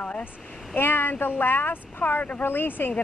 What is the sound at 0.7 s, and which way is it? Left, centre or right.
Speech, left.